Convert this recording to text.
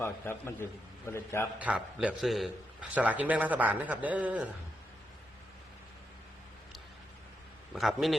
จับมันจะบ่ได้จับ ครับเลือกซื้อสลากกินแบ่งรัฐบาลนะครับ เด้อ นะครับมี